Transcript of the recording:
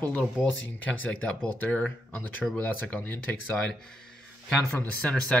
Little bolts, you can kind of see like that bolt there on the turbo, that's like on the intake side. Kind of from the center section.